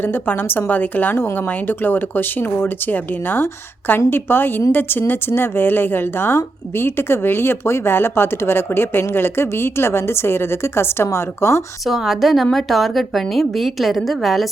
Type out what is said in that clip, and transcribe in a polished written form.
இருந்து பணம் சம்பாதிக்கலான்னு உங்கள் மைண்டுக்குள்ளே ஒரு கொஷின் ஓடுச்சு அப்படின்னா, கண்டிப்பாக இந்த சின்ன சின்ன வேலைகள் தான் வீட்டுக்கு வெளியே போய் வேலை பார்த்துட்டு வரக்கூடிய பெண்களுக்கு வீட்டில் வந்து செய்கிறதுக்கு கஷ்டமாக இருக்கும். ஸோ அதை நம்ம டார்கெட் பண்ணி வீட்டில் இருந்து வேலை.